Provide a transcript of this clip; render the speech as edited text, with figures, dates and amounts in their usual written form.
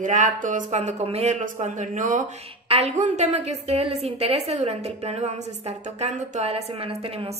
Carbohidratos, cuándo comerlos, cuándo no. Algún tema que a ustedes les interese durante el plan lo vamos a estar tocando. Todas las semanas tenemos